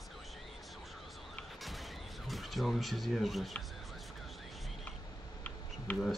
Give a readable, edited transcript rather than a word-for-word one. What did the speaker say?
Chciało mi się zjeżdżać. Żeby zaraz.